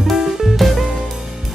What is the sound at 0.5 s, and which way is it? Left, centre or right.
Music, centre.